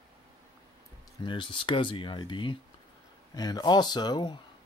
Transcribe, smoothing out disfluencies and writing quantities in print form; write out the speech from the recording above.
And there's the SCSI ID. And also,